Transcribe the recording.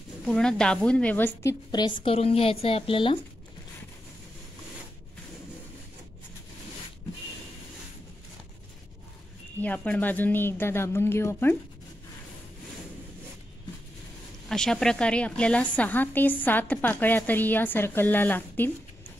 पूर्ण दाबून व्यवस्थित प्रेस करून घ्यायचं आहे आपल्याला. या आपण बाजूंनी एकदा दाबून घेऊ आपण. अशा प्रकारे आपल्याला 6 ते 7 पाकळ्या तरी या सर्कलला लागतील.